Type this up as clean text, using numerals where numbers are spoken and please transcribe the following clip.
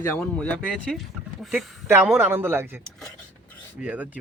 যেমন মজা পেয়েছি ঠিক তেমন আনন্দ লাগছে।